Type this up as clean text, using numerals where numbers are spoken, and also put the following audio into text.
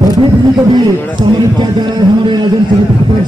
प्रदीप जी को भी सम्मानित किया जा रहा है हमारे आयोजन समिति की तरफ।